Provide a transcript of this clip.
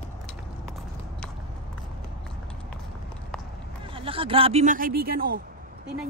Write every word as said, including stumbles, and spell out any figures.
Hala ka, grabe mga kaibigan, oh. Tingnan.